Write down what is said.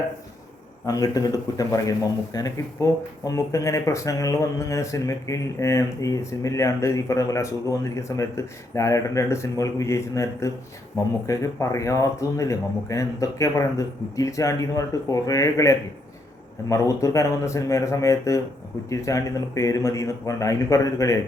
അങ്ങോട്ടും ഇങ്ങോട്ടും കുറ്റം പറയുന്നത്. മമ്മൂക്കേനൊക്കെ ഇപ്പോൾ മമ്മൂക്ക ഇങ്ങനെ പ്രശ്നങ്ങളിൽ വന്ന് ഇങ്ങനെ സിനിമയ്ക്ക് ഈ സിനിമ ഇല്ലാണ്ട് ഈ പറഞ്ഞ പോലെ അസുഖം വന്നിരിക്കുന്ന സമയത്ത് ലാലേട്ടന്റെ രണ്ട് സിനിമകൾക്ക് വിജയിച്ച നേരത്ത് മമ്മൂക്കയ്ക്ക് പറയാത്തതൊന്നുമില്ല. മമ്മൂക്കേനെ എന്തൊക്കെയാണ് പറയുന്നത്. കുറ്റിയിൽ ചാണ്ടി എന്ന് പറഞ്ഞിട്ട് കുറേ കളിയാക്കി. മറവത്തൂർ കനവെന്ന സിനിമയുടെ സമയത്ത് കുറ്റിയിൽ ചാണ്ടി എന്നുള്ള പേര് മതി എന്നൊക്കെ പറഞ്ഞിട്ട് അതിന് പറഞ്ഞൊരു കളിയാക്കി.